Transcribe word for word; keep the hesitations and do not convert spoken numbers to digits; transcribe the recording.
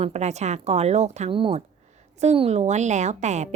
ประชากรโลกทั้งหมด ซึ่งล้วนแล้วแต่